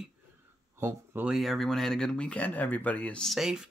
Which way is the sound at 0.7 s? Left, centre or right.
Right.